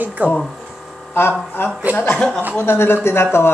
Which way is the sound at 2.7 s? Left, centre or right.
Left.